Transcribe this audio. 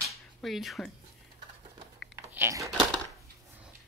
What are you doing?